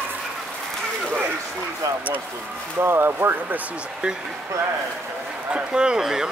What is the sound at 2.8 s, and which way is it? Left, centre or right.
Speech, right.